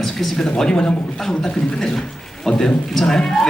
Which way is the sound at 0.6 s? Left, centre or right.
Centre.